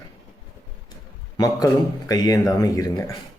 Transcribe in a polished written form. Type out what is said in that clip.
மக்களும் கையேந்தாமல் இருங்க.